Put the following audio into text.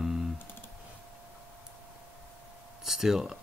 Still,